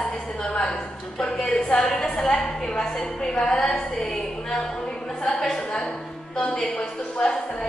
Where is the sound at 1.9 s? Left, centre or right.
Centre.